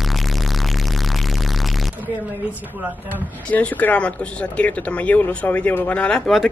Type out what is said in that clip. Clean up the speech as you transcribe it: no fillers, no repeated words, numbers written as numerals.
Okei, ma ei viitsi kuulata enam. Siin on siuke raamat, kus sa saad kirjutada oma jõulusoovid jõuluvanale. Vaata.